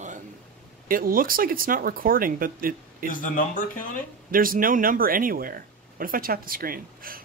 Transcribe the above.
It looks like it's not recording, but it Is the number counting? There's no number anywhere. What if I tap the screen?